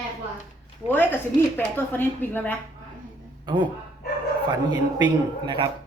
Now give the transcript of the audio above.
โอ้ยก็สิมีแปดตัวฟันเห็นปิงแล้วไหม โอ้ ฝันเห็นปิงนะครับ